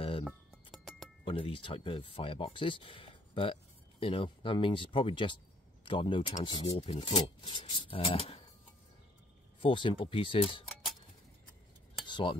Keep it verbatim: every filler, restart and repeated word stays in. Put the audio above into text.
Um, one of these type of fireboxes, but you know, that means it's probably just got no chance of warping at all. Uh, four simple pieces, slot.